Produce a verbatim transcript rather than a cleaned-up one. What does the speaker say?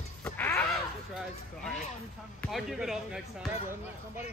Ah! Good tries. Sorry. I'll give it up next time. Somebody.